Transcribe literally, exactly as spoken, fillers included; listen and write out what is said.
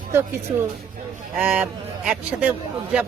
তো কিছু আহ, একসাথে উদযাপন।